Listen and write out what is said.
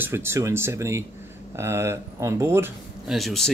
With 2N70 on board. As you'll see.